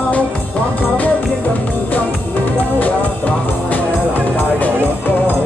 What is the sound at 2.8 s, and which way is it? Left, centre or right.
Music, left.